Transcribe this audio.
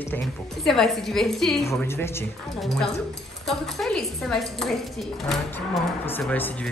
Tempo. Você vai se divertir? Vou me divertir. Ah, não. Muito. Então eu fico feliz que você vai se divertir. Ah, que bom que você vai se divertir.